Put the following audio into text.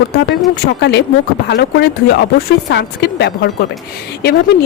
করতে হবে এবং সকালে মুখ ভালো করে ধুয়ে অবশ্যই সানস্ক্রিন ব্যবহার করবেন। এভাবে।